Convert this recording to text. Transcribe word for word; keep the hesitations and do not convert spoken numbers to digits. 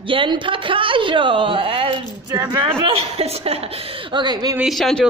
Jen pakaĵo! Okej, mi, mi ŝanĝu.